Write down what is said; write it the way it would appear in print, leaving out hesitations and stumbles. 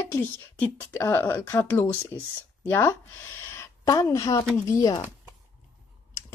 Wirklich gerade los ist. Ja? Dann haben wir